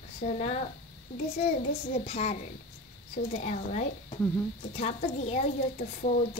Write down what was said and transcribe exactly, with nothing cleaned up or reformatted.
So now this is this is a pattern. So the L, right? Mm-hmm. The top of the L you have to fold.